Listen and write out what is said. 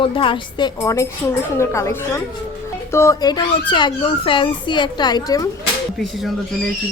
মধ্যে আসছে অনেক সুন্দর সুন্দর কালেকশন। তো এটা হচ্ছে একদম ফ্যান্সি একটা আইটেম। পিসি সুন্দর চলে এসেছে।